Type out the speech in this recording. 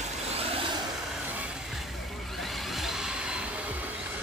(no speech)